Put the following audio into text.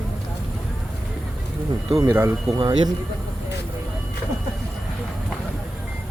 Ito, Meralco nga yan.